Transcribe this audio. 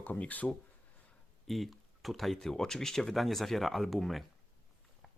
Komiksu i tutaj tył. Oczywiście wydanie zawiera albumy.